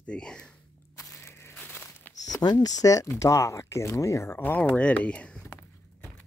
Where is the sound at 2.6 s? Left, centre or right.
Left; by 5.5 s centre.